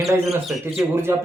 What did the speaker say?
हिंडायचं नसतं, त्याची ऊर्जा.